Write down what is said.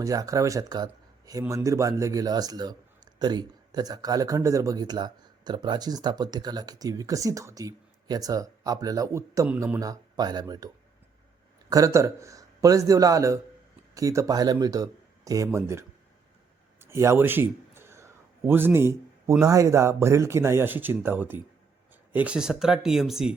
म्हणजे 11व्या शतकात हे मंदिर बांधलं गेलं असलं तरी त्याचा कालखंड जर बघितला तर प्राचीन स्थापत्यकला किती विकसित होती याचा आपल्याला उत्तम नमुना पाहायला मिळतो. खरं तर पळसदेवला आलं की इथं पाहायला मिळतं ते हे मंदिर. यावर्षी उजनी पुन्हा एकदा भरेल की नाही अशी चिंता होती. 117 TMC.